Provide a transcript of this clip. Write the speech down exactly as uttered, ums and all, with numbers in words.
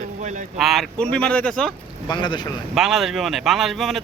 আর কোন বিমানে যাইতেছো? বাংলাদেশের। বাংলাদেশ বিমানে। বাংলাদেশ বিমানে।